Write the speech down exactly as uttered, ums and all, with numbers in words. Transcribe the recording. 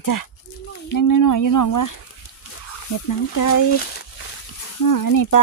จ้ะ ยังน้อยๆอยู่น้องวะ เห็ดหนังไก่ อืมอันนี้ปลา